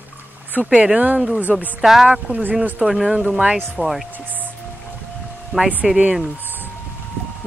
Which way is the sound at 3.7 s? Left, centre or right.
Centre.